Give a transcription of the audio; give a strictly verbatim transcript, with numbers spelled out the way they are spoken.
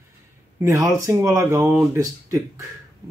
निहाल सिंह वाला गांव डिस्ट्रिक्ट।